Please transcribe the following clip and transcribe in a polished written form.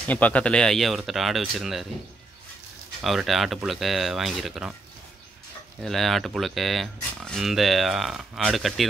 என் பக்கத்துலேயே ஐயா ஒருத்தர் ஆடு வச்சுருந்தார். அவர்கிட்ட ஆட்டு புழுக்கை வாங்கியிருக்கிறோம். இதில் ஆட்டு புழுக்கை அந்த ஆடு கட்டி.